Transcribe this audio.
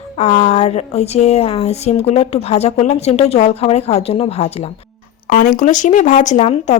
আর ওই যে সিমগুলো একটু ভাজা করলাম, সিমটা জল খাবারে খাওয়ার জন্য ভাজলাম। অনেকগুলো সিমই ভাজলাম। তবে।